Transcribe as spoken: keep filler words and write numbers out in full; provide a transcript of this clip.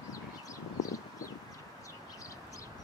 (no speech)